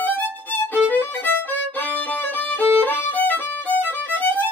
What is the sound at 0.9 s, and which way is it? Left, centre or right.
Violin, left.